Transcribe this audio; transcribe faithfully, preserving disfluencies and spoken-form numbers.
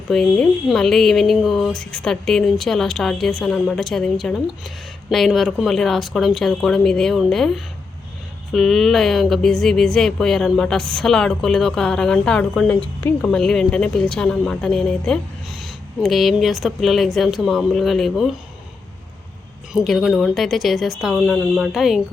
అయిపోయింది. మళ్ళీ evening six thirty నుంచి అలా స్టార్ట్ చేశాను అనమాట చదివించడం. నైన్ వరకు మళ్ళీ రాసుకోవడం, చదువుకోవడం ఇదే ఉండే. ఫుల్ ఇంకా బిజీ బిజీ అయిపోయారనమాట. అస్సలు ఆడుకోలేదు. ఒక అరగంట ఆడుకోండి అని చెప్పి ఇంకా మళ్ళీ వెంటనే పిలిచాను అనమాట నేనైతే. ఇంకా ఏం చేస్తా, పిల్లల ఎగ్జామ్స్ మామూలుగా లేవు. ఇంక ఇదిగోండి వంట అయితే చేసేస్తా ఉన్నాను అనమాట. ఇంకా.